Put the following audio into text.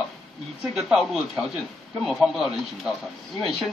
以这个道路的条件，根本放不到人行道上，因为现。